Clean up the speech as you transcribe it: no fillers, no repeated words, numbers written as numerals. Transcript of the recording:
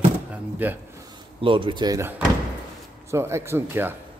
And load retainer. So excellent car.